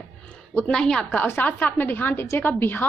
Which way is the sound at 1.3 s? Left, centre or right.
Left.